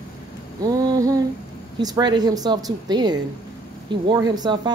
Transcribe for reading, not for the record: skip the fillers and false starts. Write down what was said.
He spreaded himself too thin. He wore himself out.